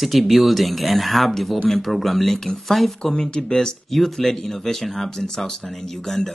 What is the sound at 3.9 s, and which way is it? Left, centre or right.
Speech, centre.